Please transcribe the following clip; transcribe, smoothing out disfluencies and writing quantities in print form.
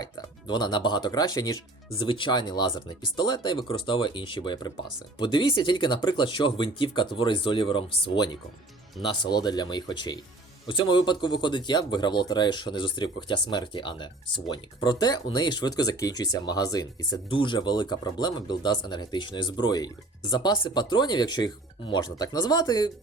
Вона набагато краща, ніж звичайний лазерний пістолет, та й використовує інші боєприпаси. Подивіться тільки, наприклад, що гвинтівка творить з Олівером Своніком. Насолода для моїх очей. У цьому випадку, виходить, я б виграв лотерею, що не зустрів когтя смерті, а не Свонік. Проте у неї швидко закінчується магазин, і це дуже велика проблема білда з енергетичною зброєю. Запаси патронів, якщо їх можна так назвати,